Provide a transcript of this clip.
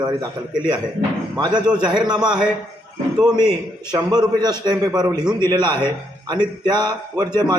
दाखल केली आहे. माझा जो जाहीरनामा आहे तो मी 100 रुपयाच्या स्टॅम्प पेपरवर लिहून दिलेला आहे आणि त्यावर जे माझ.